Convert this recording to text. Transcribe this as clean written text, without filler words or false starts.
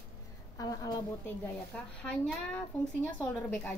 Ala-ala Bottega ya kak, hanya fungsinya shoulder bag aja.